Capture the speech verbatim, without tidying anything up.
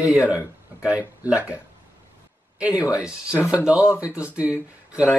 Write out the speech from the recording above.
Euro. Okay, lekker. Anyways, so van daar af het ons toe gery.